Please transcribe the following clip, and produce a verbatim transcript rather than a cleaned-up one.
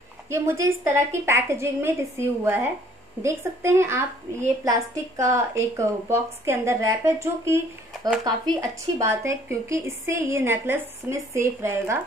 ये मुझे इस तरह की पैकेजिंग में रिसीव हुआ है। देख सकते हैं आप, ये प्लास्टिक का एक बॉक्स के अंदर रैप है, जो कि काफ़ी अच्छी बात है क्योंकि इससे ये नेकलेस में सेफ रहेगा।